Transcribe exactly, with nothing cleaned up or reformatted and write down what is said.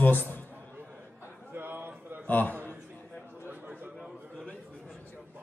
A.